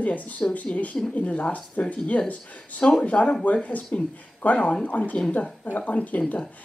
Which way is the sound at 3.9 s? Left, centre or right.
Left.